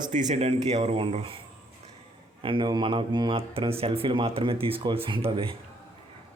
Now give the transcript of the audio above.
తీసేయడానికి ఎవరు ఉండరు. అండ్ మనకు మాత్రం సెల్ఫీలు మాత్రమే తీసుకోవాల్సి ఉంటుంది.